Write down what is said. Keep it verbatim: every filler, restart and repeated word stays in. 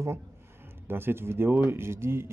Dans cette vidéo, je dis.